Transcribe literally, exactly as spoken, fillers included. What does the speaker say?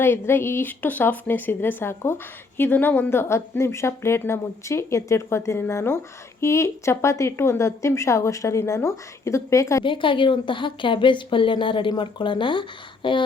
ಇದ್ದರೆ ಇಷ್ಟು ಸಾಫ್ಟ್ನೆಸ್ ಇದ್ದರೆ ಸಾಕು. ಇದನ್ನು ಒಂದು ಹತ್ತು ನಿಮಿಷ ಪ್ಲೇಟ್ನ ಮುಚ್ಚಿ ಎತ್ತಿಟ್ಕೊತೀನಿ ನಾನು. ಈ ಚಪಾತಿ ಹಿಟ್ಟು ಒಂದು ಹತ್ತು ನಿಮಿಷ ಆಗೋಷ್ಟರಲ್ಲಿ ನಾನು ಇದಕ್ಕೆ ಬೇಕಾ ಬೇಕಾಗಿರುವಂತಹ ಕ್ಯಾಬೇಜ್ ಪಲ್ಯನ ರೆಡಿ ಮಾಡ್ಕೊಳ್ಳೋಣ.